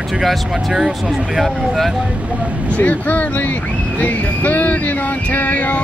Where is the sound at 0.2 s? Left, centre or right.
Centre.